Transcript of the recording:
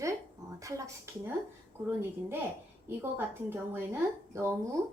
탈락시키는 그런 일인데, 이거 같은 경우에는 너무